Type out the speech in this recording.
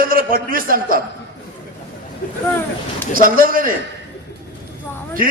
फडणवीस सांगतात, सांगतात का नाही की?